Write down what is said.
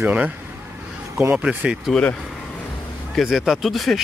Né? Como a prefeitura, quer dizer, tá tudo fechado.